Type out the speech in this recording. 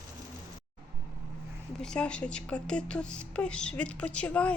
Бусяшечка, ти тут спиш, відпочиваєш.